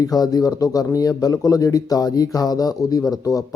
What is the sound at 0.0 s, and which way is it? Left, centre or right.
Speech, left.